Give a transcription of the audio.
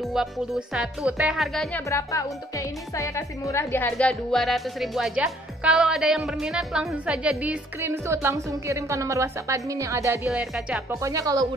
21. Teh harganya berapa? Untuk yang ini saya kasih murah di harga 200.000 aja. Kalau ada yang berminat langsung saja di screenshot, langsung kirim ke nomor WhatsApp admin yang ada di layar kaca. Pokoknya kalau